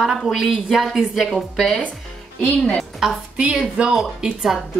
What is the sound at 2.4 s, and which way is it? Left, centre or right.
Speech, left.